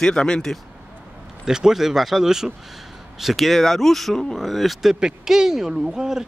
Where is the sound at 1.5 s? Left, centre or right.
Centre.